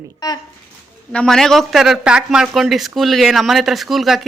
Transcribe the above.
ನಮ್ಮ ಮನೆಗೆ ಹೋಗ್ತಾ ಇರೋರು ಪ್ಯಾಕ್ ಮಾಡ್ಕೊಂಡು ಸ್ಕೂಲ್ಗೆ, ನಮ್ಮ ಮನೆ ಹತ್ರ ಸ್ಕೂಲ್ಗೆ ಹಾಕಿ.